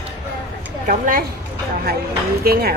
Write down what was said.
咁咧就係已經係。